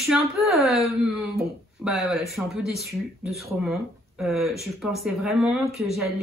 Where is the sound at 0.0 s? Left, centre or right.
Centre.